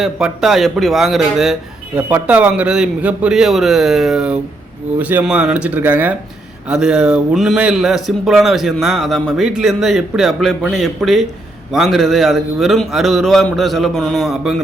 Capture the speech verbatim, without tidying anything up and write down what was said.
பட்டா எப்படி வாங்குறது, இந்த பட்டா வாங்குறது மிகப்பெரிய ஒரு விஷயமா நினச்சிட்டு இருக்காங்க. அது ஒன்றுமே இல்லை, சிம்பிளான விஷயந்தான். அதை நம்ம வீட்டிலேருந்தே எப்படி அப்ளை பண்ணி எப்படி வாங்குறது, அதுக்கு வெறும் அறுபது ரூபா மட்டும் தான் செலவு பண்ணணும் அப்படிங்கிற.